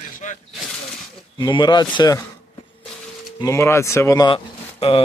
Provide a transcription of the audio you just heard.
Нумерація вона.